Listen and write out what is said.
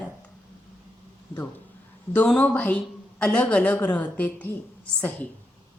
दो, दोनों भाई अलग अलग रहते थे, सही।